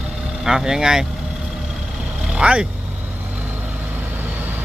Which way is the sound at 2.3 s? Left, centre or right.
Right.